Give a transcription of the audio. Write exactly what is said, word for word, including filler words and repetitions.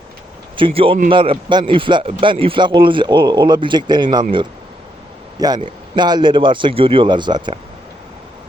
Çünkü onlar ben iflah ben iflah olabileceklerine inanmıyorum. Yani ne halleri varsa görüyorlar zaten.